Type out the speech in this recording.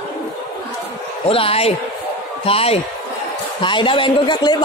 Ủa thầy, thầy đá bên có cắt clip.